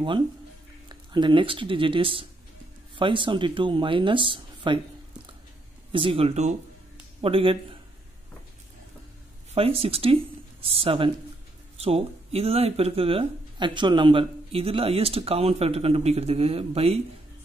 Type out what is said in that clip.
1 and the next digit is 572 minus 5 is equal to what do you get? 567. So இதுதான் இப்போ இருக்கிற actual number. இதில் highest common factor கண்டுபிடிக்கிறதுக்கு by